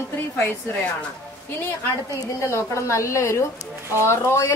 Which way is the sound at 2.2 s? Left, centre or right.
Left.